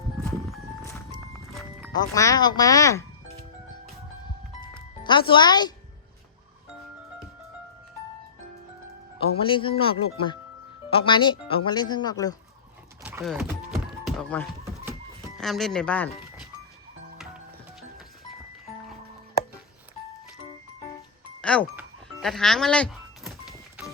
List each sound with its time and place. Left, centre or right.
0.2 s a sound: centre
1.9 s speech: centre
4.6 s music: centre
9.2 s speech: centre
13.0 s horse: centre
13.7 s music: centre
15.4 s speech: centre
21.4 s speech: centre
21.8 s music: centre